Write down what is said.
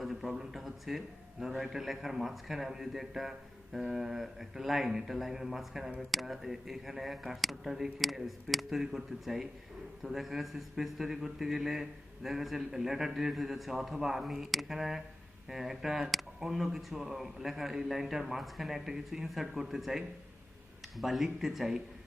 যে প্রবলেমটা হচ্ছে, ধরো একটা লেখার মাঝখানে আমি যদি একটা লাইনের মাঝখানে আমি একটা এখানে কার্সরটা রেখে স্পেস তৈরি করতে চাই, তো দেখা গেছে স্পেস তৈরি করতে গেলে দেখা গেছে লেটার ডিলিট হয়ে যাচ্ছে, অথবা আমি এখানে একটা অন্য কিছু লেখা এই লাইনটার মাঝখানে একটা কিছু ইনসার্ট করতে চাই বা লিখতে চাই।